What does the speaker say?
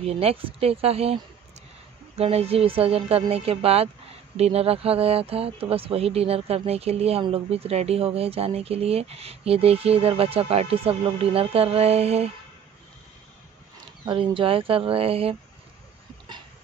ये next day का है। गणेश जी विसर्जन करने के बाद डिनर रखा गया था, तो बस वही डिनर करने के लिए हम लोग भी रेडी हो गए जाने के लिए। ये देखिए इधर बच्चा पार्टी सब लोग डिनर कर रहे हैं और इन्जॉय कर रहे हैं।